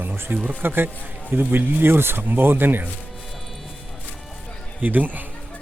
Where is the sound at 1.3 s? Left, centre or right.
Right.